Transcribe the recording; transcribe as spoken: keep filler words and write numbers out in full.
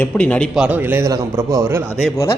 எப்படி நடிப்பாரோ இளையதிலகம் பிரபு அவர்கள் அதே போல்.